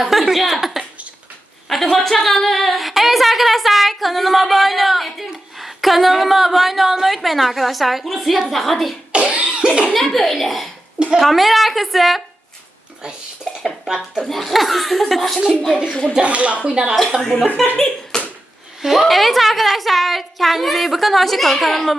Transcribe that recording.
Güzel. Hadi hoşça kalın. Evet arkadaşlar, kanalıma abone olmayı unutmayın arkadaşlar. Bunu suya tutak hadi. Ne böyle? Kamera arkası. Ay işte hep battım. Ne kız, üstümüz başımız. Kim dedi şu canla kuyla attım bunu. Evet arkadaşlar, kendinize iyi bakın. Hoşçakalın. Kanalıma